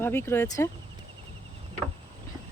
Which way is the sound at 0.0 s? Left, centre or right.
Centre.